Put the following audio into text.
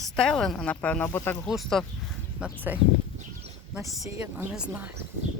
Стелена, напевно, бо так густо на цей насіяно, не знаю.